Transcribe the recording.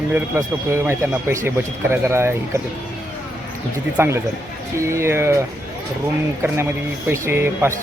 Middle class लोक माहिती आहे ना, पैसे बचत करायला जरा हे करतात. म्हणजे ती चांगलं झालं की रूम करण्यामध्ये पैसे 500.